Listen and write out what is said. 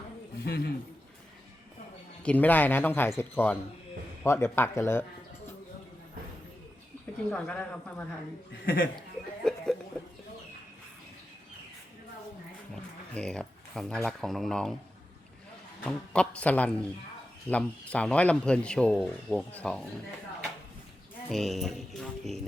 กินไม่ได้นะ ต้องถ่ายเสร็จก่อน เพราะเดี๋ยวปากจะเลอะ ไปกินก่อนก็ได้ครับค่อยมาทาน นี่ครับ ความน่ารักของน้องๆ น้องก๊อฟสลัน ลำสาวน้อยลำเพลินโชว์วงสอง นี่ ที